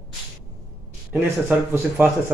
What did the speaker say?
É necessário que você faça essa